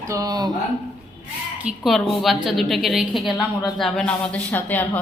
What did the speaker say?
তো কি করব, বাচ্চা দুটাকে রেখে গেলাম, ওরা যাবে না আমাদের সাথে আর।